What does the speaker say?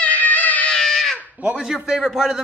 What was your favorite part of the